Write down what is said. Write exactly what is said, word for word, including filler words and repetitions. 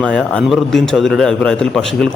അൻവറുദ്ദീൻ ചൗധരിയുടെ അഭിപ്രായത്തിൽ പക്ഷികൾ.